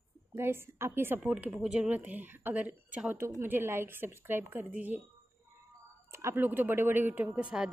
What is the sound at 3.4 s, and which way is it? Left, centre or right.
A woman's voice, right.